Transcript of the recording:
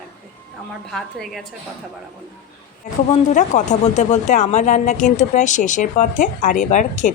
লাগবে। আমার ভাত হয়ে গেছে, আর কথা বাড়াবো না। দেখো বন্ধুরা, কথা বলতে বলতে আমার রান্না কিন্তু প্রায় শেষের পথে। আর এবার খেতে।